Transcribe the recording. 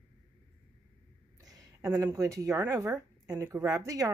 And then I'm going to yarn over and grab the yarn.